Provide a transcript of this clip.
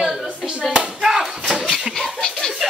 Ještě tady.